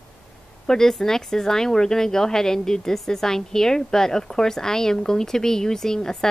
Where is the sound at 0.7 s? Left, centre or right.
Centre.